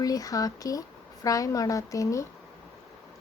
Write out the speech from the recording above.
ಹಾಕಿ fry ಮಾಡತ್ತೀನಿ.